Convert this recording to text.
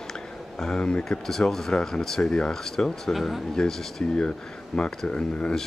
Ik heb dezelfde vraag aan het CDA gesteld. Jezus die maakte een